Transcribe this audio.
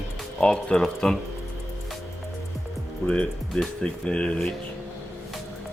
Alt taraftan buraya destekleyerek.